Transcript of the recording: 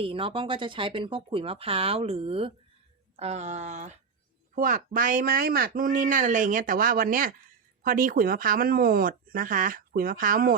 เนาะป้อมก็จะใช้เป็นพวกขุยมะพร้าวหรือ พวกใบไม้หมักนู่นนี่นั่นอะไรเงี้ยแต่ว่าวันเนี้ย พอดีขุยมะพร้าวมันหมดนะคะ ขุยมะพร้าวหมด